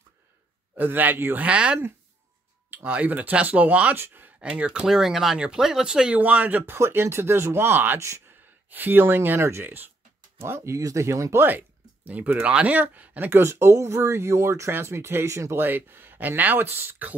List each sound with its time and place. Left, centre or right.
0.7 s speech: right
1.4 s speech: centre
2.8 s speech: right
3.9 s speech: right
4.4 s speech: centre
6.1 s speech: right
6.8 s speech: right
10.7 s speech: right
11.4 s speech: right
13.3 s speech: right
15.5 s speech: right